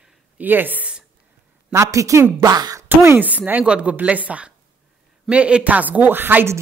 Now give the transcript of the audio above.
Yes. Na pikin gba, twins, na im God go bless her. May haters go hide.